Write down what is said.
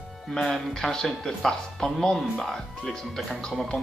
Men kanske inte fast på en måndag. Liksom det kan komma på en.